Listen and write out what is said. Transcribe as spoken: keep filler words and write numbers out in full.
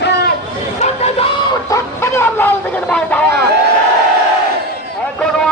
চট্টগ্রাম লাল দিঘির ময়দান। এখনো।